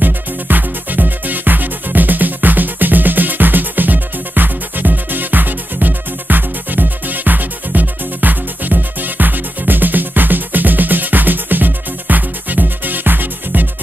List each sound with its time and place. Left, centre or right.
0.0 s music: right